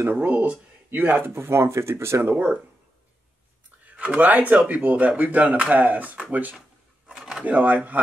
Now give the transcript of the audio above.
In the rules, you have to perform 50% of the work. What I tell people that we've done in the past, which, you know, I